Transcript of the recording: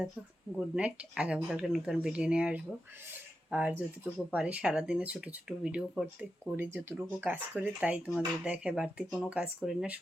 Good night. আগামীকালকে নতুন video নিয়ে আসবো। আর যতটুকু পারি সারাদিনে ছোটো ছোটো ভিডিও করতে করি, যতটুকু কাজ করি তাই তোমাদের দেখায়, বাড়তি কোনো কাজ করি না।